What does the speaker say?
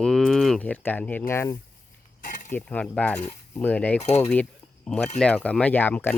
เฮ็ดการเฮ็ดงาน คิดฮอดบ้าน มื้อใดโควิดหมดแล้วก็มายามกัน